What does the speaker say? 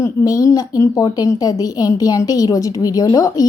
Main important అది ఏంటి అంటే ఈరోజు వీడియోలో.